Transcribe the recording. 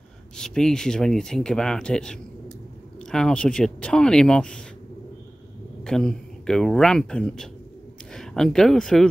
species when you think about it. How such a tiny moth can go rampant and go through